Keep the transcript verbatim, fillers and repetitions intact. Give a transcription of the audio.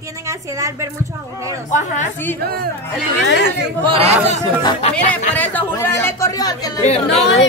Tienen ansiedad al ver muchos agujeros. Ajá. Sí. Por eso, mire, por eso Julio le corrió al que le... No,